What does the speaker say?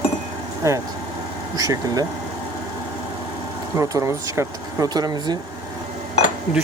Evet. Bu şekilde rotorumuzu çıkarttık. Rotorumuzu.